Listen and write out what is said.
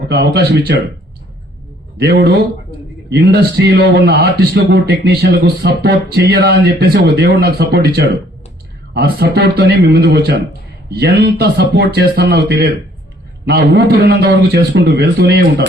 ఒక అవకాశం ఇచ్చాడు దేవుడు. ఇండస్ట్రీలో ఉన్న ఆర్టిస్టులకు, టెక్నీషియన్లకు సపోర్ట్ చెయ్యరా అని చెప్పేసి ఒక దేవుడు నాకు సపోర్ట్ ఇచ్చాడు. ఆ సపోర్ట్తోనే మీ ముందుకు వచ్చాను. ఎంత సపోర్ట్ చేస్తానో నాకు తెలియదు. నా ఊపిరినంత వరకు చేసుకుంటూ వెళ్తూనే ఉంటాను.